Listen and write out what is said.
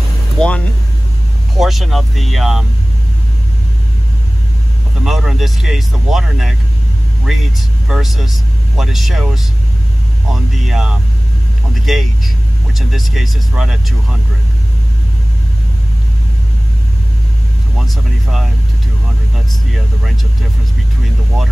One portion of the motor, in this case the water neck, reads versus what it shows on the gauge, which in this case is right at 200. So 175 to 200, that's the range of difference between the water.